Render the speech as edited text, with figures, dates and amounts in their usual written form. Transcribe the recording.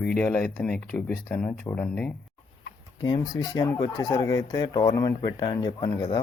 వీడియోలో అయితే మీకు చూపిస్తాను, చూడండి. గేమ్స్ విషయానికి వచ్చేసరికి అయితే టోర్నమెంట్ పెట్టానని చెప్పాను కదా.